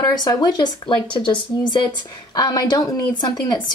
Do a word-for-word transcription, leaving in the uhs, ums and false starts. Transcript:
So I would just like to just use it. Um, I don't need something that's